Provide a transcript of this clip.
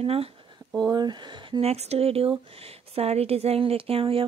ना। और next video sari design लेके आऊँ या।